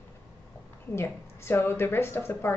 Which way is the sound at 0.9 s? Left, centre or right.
Left.